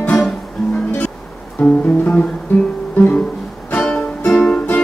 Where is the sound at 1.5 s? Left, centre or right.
Centre.